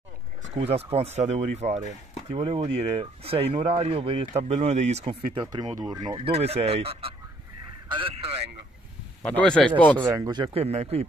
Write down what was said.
Scusa sponsor, devo rifare. Ti volevo dire, sei in orario per il tabellone degli sconfitti al primo turno. Dove sei? Adesso vengo. Ma dove sei, sponsor? Adesso vengo, cioè qui.